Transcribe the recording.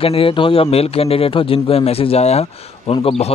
Candidate हो या male candidate हो, जिनको ये मैसेज आया है उनको बहुत।